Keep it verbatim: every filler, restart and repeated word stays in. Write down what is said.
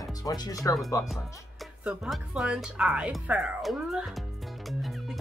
Why don't you start with BoxLunch? So BoxLunch, I found the